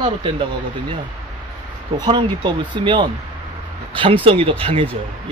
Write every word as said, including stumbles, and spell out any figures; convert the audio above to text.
하나로 뗀다고 하거든요. 그 환원 기법을 쓰면 강성이 더 강해져요.